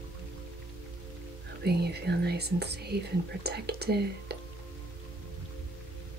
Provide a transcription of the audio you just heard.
Helping you feel nice and safe and protected.